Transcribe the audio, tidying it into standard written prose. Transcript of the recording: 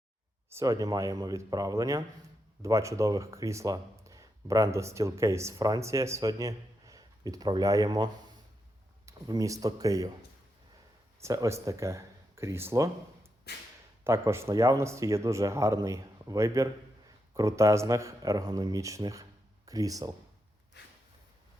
Сьогодні маємо відправлення. Два чудових крісла бренду Steelcase Франція. Сьогодні відправляємо в місто Київ. Це ось таке крісло. Також в наявності є дуже гарний вибір крутезних ергономічних крісел.